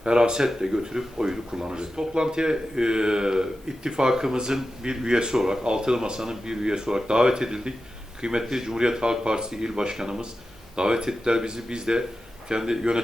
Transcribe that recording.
Ferasetle götürüp oyunu kullanacak. Toplantıya ittifakımızın bir üyesi olarak, Altılı Masa'nın bir üyesi olarak davet edildik. Kıymetli Cumhuriyet Halk Partisi İl Başkanımız davet ettiler bizi. Biz de kendi yönetim